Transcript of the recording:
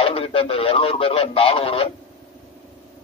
கலந்துகிட்ட அந்த 200 பேர்ல நானும் ஒருவன்.